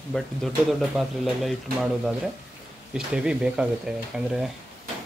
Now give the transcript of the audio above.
But ದೊಡ್ಡ ದೊಡ್ಡ ಪಾತ್ರೆಲೆಲ್ಲ ಇಟ್ಟು ಮಾಡೋದಾದರೆ ಇಷ್ಟು ಹೆವಿ ಬೇಕಾಗುತ್ತೆ. ಯಾಕಂದರೆ.